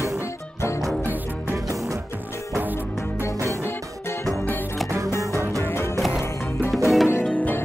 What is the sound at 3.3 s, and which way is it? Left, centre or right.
Music, right.